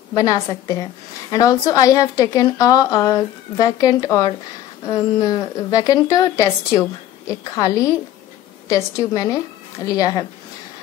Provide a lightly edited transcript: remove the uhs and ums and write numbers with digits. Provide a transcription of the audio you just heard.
बना सकते हैं। And also I have taken a vacant और vacant test tube, एक खाली टेस्ट ट्यूब मैंने लिया है।